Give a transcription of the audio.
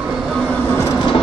(no speech)